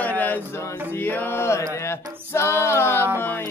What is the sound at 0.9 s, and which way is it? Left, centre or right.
Mantra, left.